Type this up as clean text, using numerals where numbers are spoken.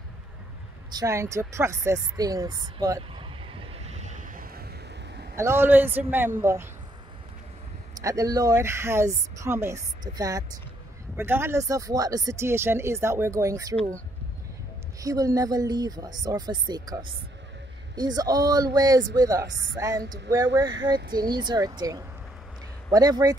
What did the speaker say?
Trying to process things, but I'll always remember that the Lord has promised that regardless of what the situation is that we're going through, He will never leave us or forsake us. He's always with us, and where we're hurting, He's hurting. Whatever it